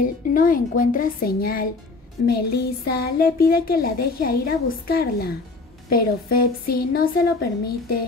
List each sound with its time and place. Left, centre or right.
0.0 s speech: left